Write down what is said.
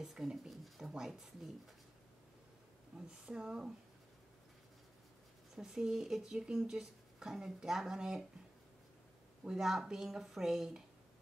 It's going to be the white sleeve. And so see, you can just kind of dab on it without being afraid.